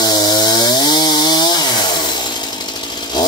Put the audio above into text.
(no speech)